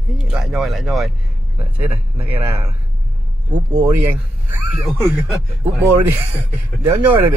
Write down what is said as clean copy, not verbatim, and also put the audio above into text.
Lại nhoi, lại nhoi. Lại chết này, Nagera. Úp vô đi anh. Úp vô đi. Đéo nhoi này.